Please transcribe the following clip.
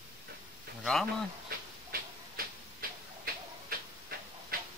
Рама.